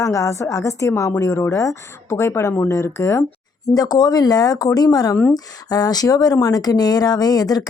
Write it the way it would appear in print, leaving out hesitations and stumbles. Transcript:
அங்கே அகஸ்திய மாமுனிவரோட புகைப்படம் ஒன்று இருக்குது. இந்த கோவிலில் கொடிமரம் சிவபெருமானுக்கு நேராகவே எதிர்க்க.